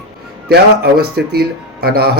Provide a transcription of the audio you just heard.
त्या अवस्थेतील अनाहत.